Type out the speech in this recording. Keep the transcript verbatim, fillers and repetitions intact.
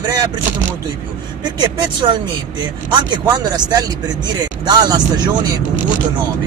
Avrei apprezzato molto di più, perché personalmente, anche quando Rastelli, per dire, dà alla stagione un voto nove,